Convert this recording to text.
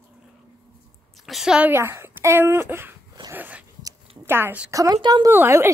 So yeah, guys, comment down below.